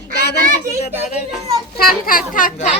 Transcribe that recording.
থাক থাক থাক থাক।